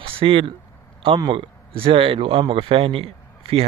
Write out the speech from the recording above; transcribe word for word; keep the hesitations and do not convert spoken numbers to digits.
تحصيل أمر زائل وأمر فاني فيها.